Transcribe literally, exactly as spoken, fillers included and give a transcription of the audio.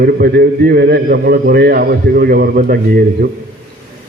ഒരു പരിധി വരെ നമ്മളെ കുറേ ആവശ്യങ്ങൾ ഗവൺമെൻറ് അംഗീകരിച്ചു.